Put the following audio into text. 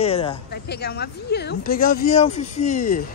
Vai pegar um avião. Vamos pegar avião, Fifi.